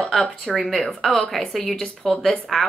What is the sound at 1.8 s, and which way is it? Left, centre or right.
Speech, centre.